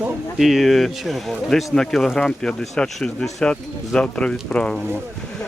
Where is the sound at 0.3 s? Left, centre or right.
Centre.